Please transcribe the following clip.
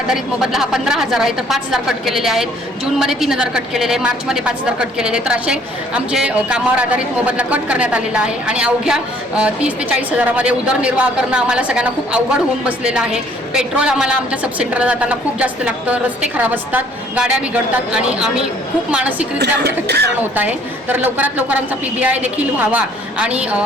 आधारित मोबदला हा 15,000 आहे, तर 5,000 कट केलेले आहेत. जूनमध्ये 3,000 कट केलेले आहे, मार्चमध्ये 5,000 कट केलेले आहे. तर असे आमचे कामावर आधारित मोबदला कट करण्यात आलेला आहे आणि अवघ्या 30 ते 40 हजारामध्ये उदरनिर्वाह करणं आम्हाला सगळ्यांना खूप अवघड होऊन बसलेलं आहे. पेट्रोल आम्हाला आमच्या सब सेंटरला जाताना खूप जास्त लागतं, रस्ते खराब असतात, गाड्या बिघडतात आणि आम्ही खूप मानसिकरित्या आमचं खच्चीकरण होत आहे. तर लवकरात लवकर आमचा PBI देखील व्हावा आणि